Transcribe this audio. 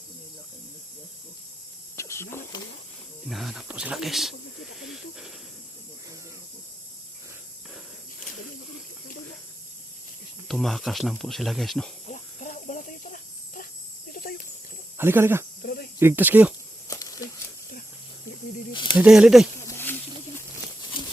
Diyos ko. Hinahanap po sila, guys. Tumakas lang po sila, guys, no. Tara, ubala tayo, tara. Tara, dito tayo. Halika, halika. Tara, day. Iligtas kayo. Tara. Hindi pwede dito. Haliday, haliday.